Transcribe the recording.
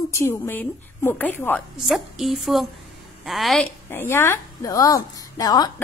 Trìu mến, một cách gọi rất y phương. Đấy, đấy nhá, được không? Đó.